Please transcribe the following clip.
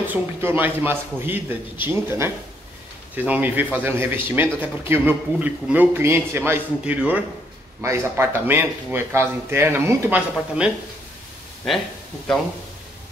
Eu sou um pintor mais de massa corrida, de tinta, né? Vocês não me vê fazendo revestimento, até porque o meu público, o meu cliente é mais interior, mais apartamento, é casa interna, muito mais apartamento, né? Então,